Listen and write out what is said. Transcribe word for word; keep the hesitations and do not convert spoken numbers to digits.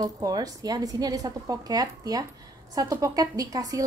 Kors ya. Di sini ada satu pocket ya. Satu pocket dikasih.